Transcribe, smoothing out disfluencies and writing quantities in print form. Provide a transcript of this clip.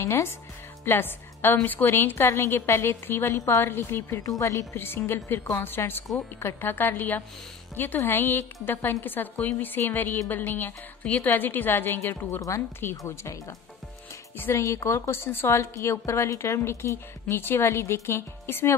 Minus plus. अब हम इसको अरेंज कर लेंगे, पहले 3 वाली पावर लिख ली, फिर 2 वाली, फिर सिंगल, फिर कॉन्स्टेंट्स को इकट्ठा कर लिया। ये तो है ही एक दफ़ा, इनके साथ कोई भी सेम वेरिएबल नहीं है, तो ये तो as it is आ जाएंगे और 2 और 1 3 हो जाएगा। इस तरह ये एक और क्वेश्चन सॉल्व किया, ऊपर वाली टर्म लिखी, नीचे वाली देखें, इसमें।